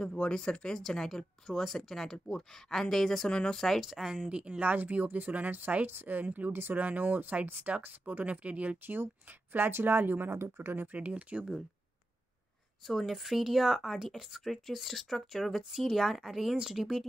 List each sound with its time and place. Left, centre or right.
0.2 s speech: centre
3.3 s speech: left
3.5 s speech: centre
3.8 s speech: centre
4.3 s speech: right
4.6 s speech: right
5.9 s speech: right
7.7 s speech: right
8.0 s speech: right
8.8 s speech: right
10.8 s speech: right
12.8 s speech: centre